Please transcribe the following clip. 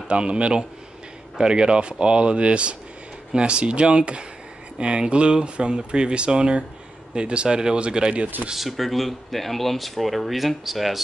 Down the middle. Got to get off all of this nasty junk and glue from the previous owner. They decided it was a good idea to super glue the emblems for whatever reason, so it has